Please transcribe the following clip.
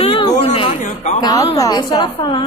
Calma, deixa ela falar.